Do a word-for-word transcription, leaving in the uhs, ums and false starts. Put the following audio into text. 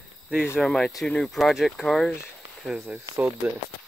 These are my two new project cars, because I sold the